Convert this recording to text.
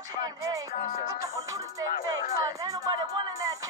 Hey, hook up a noodles they fake, 'cause ain't nobody wanting that.